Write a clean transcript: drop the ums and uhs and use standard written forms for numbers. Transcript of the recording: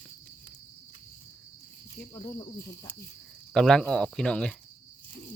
เก็บเอาเด้อมาอุ้มสมตะ กำลังออกพี่น้องเลย